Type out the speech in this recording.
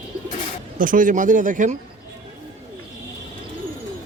দর্শক, এই যে মাদিরা দেখেন।